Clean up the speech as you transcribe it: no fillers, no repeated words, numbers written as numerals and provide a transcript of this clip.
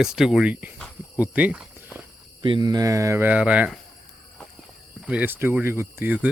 Waste കുഴി കുത്തി, പിന്നെ വേറെ വേസ്റ്റ് കുഴി കുത്തിയത്.